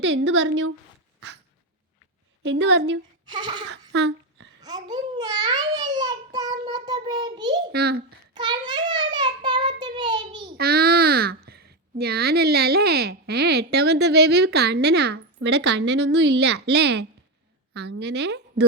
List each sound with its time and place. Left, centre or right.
0.0 s speech: right
2.4 s speech: right
3.2 s a sound: centre
3.7 s a sound: right
4.6 s babbling: centre
7.7 s a child's voice: right
8.3 s child singing: centre
10.6 s speech: right